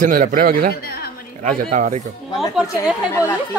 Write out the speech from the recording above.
Haciendo la prueba quizás. Gracias, estaba rico. No, porque es egoísta.